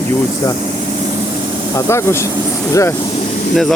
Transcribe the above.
Ються. А також вже не.